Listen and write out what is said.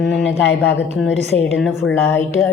തന്നെ താഴ് ഭാഗത്തു നിന്ന് ഒരു സൈഡിൽ നിന്ന് ഫുള്ളായിട്ട്.